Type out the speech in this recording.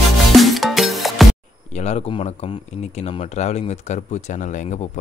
எல்லாருக்கும் வணக்கம். இன்றைக்கி நம்ம ட்ராவலிங் வித் கருப்பு சேனலில் எங்கே போக